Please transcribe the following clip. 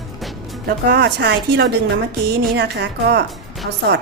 แล้วก็ชายที่เราดึงมาเมื่อกี้นี้นะคะ ก็เอาสอด